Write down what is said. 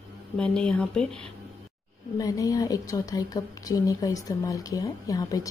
मैंने यहाँ 1/4 कप चीनी का इस्तेमाल किया है। यहाँ पे।